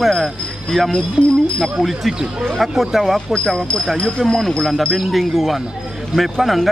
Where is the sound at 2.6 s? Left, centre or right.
Centre.